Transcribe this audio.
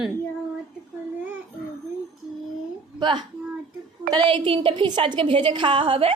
বাহ, তাহলে এই তিনটে ফিশ আজকে ভেজে খাওয়া হবে।